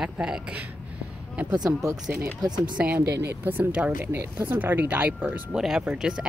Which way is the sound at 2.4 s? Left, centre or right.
Right.